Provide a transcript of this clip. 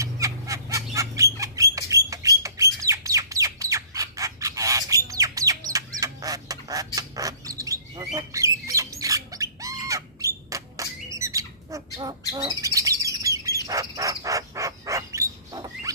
(no speech)